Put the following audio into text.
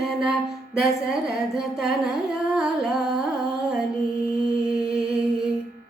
Dasharatha తనయాలాలి.